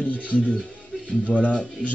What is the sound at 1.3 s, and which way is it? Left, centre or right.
Speech, left.